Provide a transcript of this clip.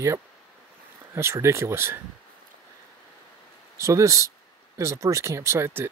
Yep, that's ridiculous. So this is the first campsite that